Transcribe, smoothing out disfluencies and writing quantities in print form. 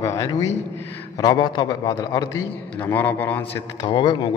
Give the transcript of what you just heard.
علوي، رابع طابق بعد الأرضي. العمارة عبارة عن 6 طوابق موجود.